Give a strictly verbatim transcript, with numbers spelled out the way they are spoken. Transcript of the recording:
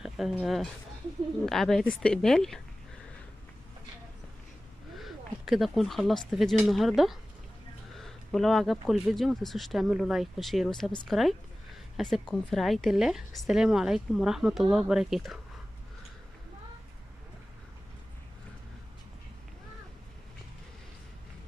آه عبايات استقبال. وبكده أكون خلصت فيديو النهارده، ولو عجبكم الفيديو ما تنسوش تعملوا like و share و subscribe. اسيبكم في رعاية الله، السلام عليكم ورحمة الله وبركاته.